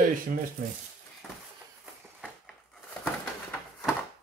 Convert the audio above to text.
Hey, she missed me.